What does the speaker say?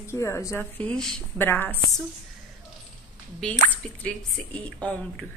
Aqui, ó, já fiz braço, bíceps, tríceps e ombro.